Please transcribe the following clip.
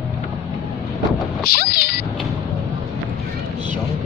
Shopee.